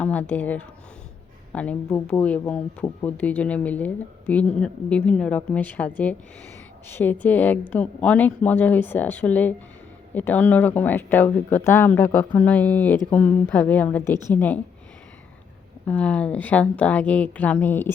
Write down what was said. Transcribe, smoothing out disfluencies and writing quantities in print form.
আমাদের মানে বুবু এবং ফুপু দুইজনে মিলে বিভিন্ন বিভিন্ন রকমের সাজে সেজে একদম অনেক মজা হয়েছে। আসলে এটা অন্যরকম একটা অভিজ্ঞতা, আমরা কখনোই এরকমভাবে আমরা দেখি নাই। আর সাধারণত আগে গ্রামে।